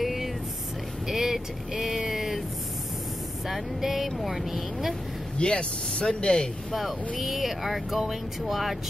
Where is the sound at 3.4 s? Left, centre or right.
Centre.